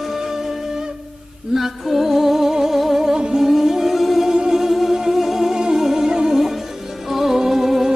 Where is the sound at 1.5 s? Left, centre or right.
Centre.